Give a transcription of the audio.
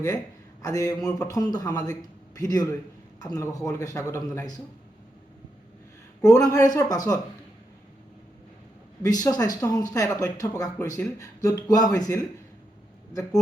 আজি মোৰ প্ৰথমটো সামাজিক ভিডিঅ'লৈ আপোনালোকক সকলোকে স্বাগতম জনাইছোঁ। কৰোণা ভাইৰাছৰ পাছত বিশ্ব স্বাস্থ্য সংস্থাই এটা তথ্য প্ৰকাশ কৰিছিল, য'ত কোৱা হৈছিল যে।